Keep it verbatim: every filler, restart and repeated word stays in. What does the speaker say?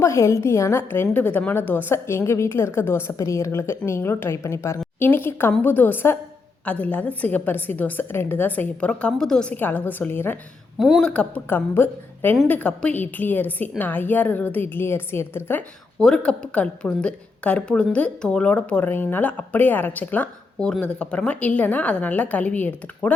ரொம்ப ஹெல்த்தியான ரெண்டு விதமான தோசை எங்கள் வீட்டில் இருக்க தோசை பிரியர்களுக்கு நீங்களும் ட்ரை பண்ணி பாருங்கள். இன்றைக்கி கம்பு தோசை, அது இல்லாத சிகப்பரிசி தோசை ரெண்டு தான் செய்ய போகிறோம். கம்பு தோசைக்கு அளவு சொல்லிடுறேன். மூணு கப்பு கம்பு, ரெண்டு கப்பு இட்லி அரிசி. நான் ஐயாறு இருபது இட்லி அரிசி எடுத்துருக்கிறேன். ஒரு கப்பு கருப்புளுந்து. கருப்புளுந்து தோலோடு போடுறீங்கனால அப்படியே அரைச்சிக்கலாம் ஊறினதுக்கப்புறமா. இல்லைன்னா அதை நல்லா கழுவி எடுத்துகிட்டு கூட.